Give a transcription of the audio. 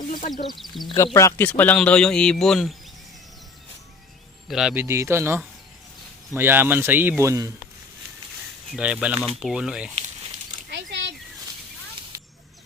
Ga-practice pa lang daw yung ibon. Grabe dito, no? Mayaman sa ibon. Gaya ba naman puno eh. I said.